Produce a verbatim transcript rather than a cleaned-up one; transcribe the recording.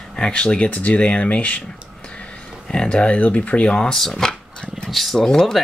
Actually get to do the animation. And uh, it'll be pretty awesome. I just love that.